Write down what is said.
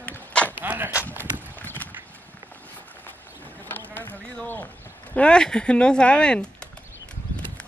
Es que estos nunca habían salido. No saben.